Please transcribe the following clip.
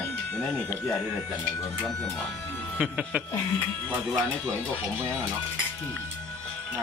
อยู่ในนี่กับพี่อาได้จันทร์รวมส่วนเสียหมอน ปัจจุบันในถ้วยมันก็ขมไปยังอะเนาะ